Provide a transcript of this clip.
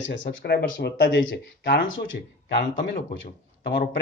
છે, સબસ્ક્રાઈબર્સ વધતા જાય છે. કારણ શું છે? કારણ તમે લોકો છો, તમારો.